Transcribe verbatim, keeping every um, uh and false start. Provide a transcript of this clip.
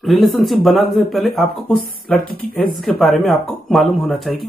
Relationship बनाने से पहले आपको उस लड़की की एज के बारे में आपको मालूम होना चाहिए कि।